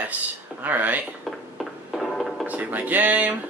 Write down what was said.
Alright. Save my game.